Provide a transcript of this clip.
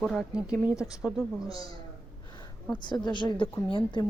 Акуратненький, мені так сподобалось. Оце даже і документи.